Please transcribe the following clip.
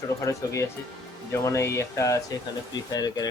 ছোটোখাটো ছবি আছে, যেমন এই একটা আছে এখানে ফ্রি ফায়ারের।